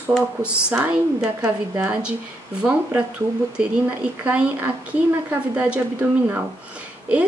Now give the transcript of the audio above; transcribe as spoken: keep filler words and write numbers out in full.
Focos saem da cavidade, vão para a tuba uterina e caem aqui na cavidade abdominal.